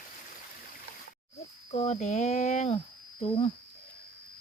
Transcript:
เห็ดกอแดง จุ่ม